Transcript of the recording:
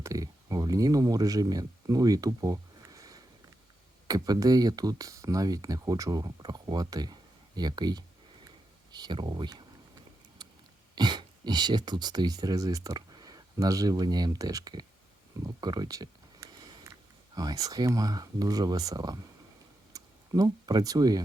В лінійному режимі. Ну і тупо КПД я тут навіть не хочу рахувати, який херовий. І ще тут стоїть резистор на живлення МТшки. Ну, коротше, ой, схема дуже весела. Ну, працює.